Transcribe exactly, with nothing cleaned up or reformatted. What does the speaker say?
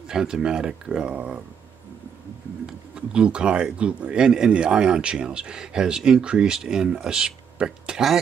Pentamatic, uh, gluci, glu, and, and the ion channels has increased in a spectacular.